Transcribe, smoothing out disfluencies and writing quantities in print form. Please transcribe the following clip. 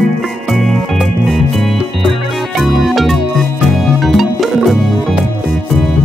(no speech)